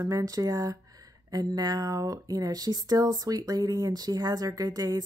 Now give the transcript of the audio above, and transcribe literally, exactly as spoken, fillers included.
Dementia. And now, you know, she's still a sweet lady and she has her good days.